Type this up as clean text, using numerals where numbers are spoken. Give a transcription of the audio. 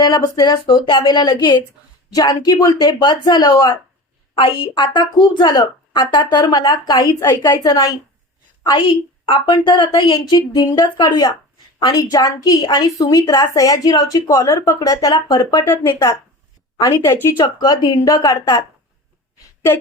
बसलेला असतो. त्यावेळेला लगेच जानकी बोलते, बस झालं हो आई, आता खूप झालं, आता तर मला काहीच ऐकायचं नाही. आई, आपण तर आता यांची धिंडच काढूया. आणि जानकी आणि सुमित्रा सयाजीरावची कॉलर पकडत त्याला फरफटत नेतात आणि त्याची चक्क धिंड काढतात.